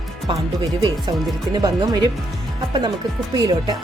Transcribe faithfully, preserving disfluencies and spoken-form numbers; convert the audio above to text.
പാമ്പ് വരുവേ, സൗന്ദര്യത്തിന് ഭംഗം വരും. അപ്പം നമുക്ക് കുപ്പിയിലോട്ട്.